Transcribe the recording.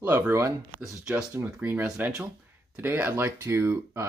Hello everyone, this is Justin with Green Residential. Today I'd like to